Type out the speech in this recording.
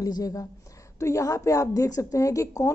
लीजिएगा। तो यहाँ पे आप देख सकते हैं कि कौन।